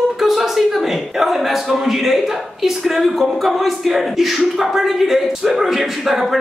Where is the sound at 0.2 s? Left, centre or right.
Centre.